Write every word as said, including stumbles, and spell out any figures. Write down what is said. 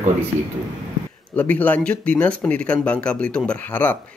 Kondisi itu. Lebih lanjut, Dinas Pendidikan Bangka Belitung berharap